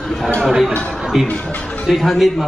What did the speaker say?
他说了一点的，所以他没。